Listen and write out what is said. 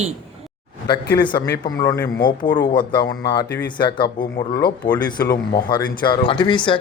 డక్కిలి సమీపంలోని మోపూరు వద్ద ఉన్న అటవీశాఖ భూముల్లో పోలీసులు మోహరించారు. అటవీశాఖ.